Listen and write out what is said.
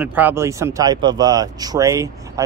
Probably some type of tray.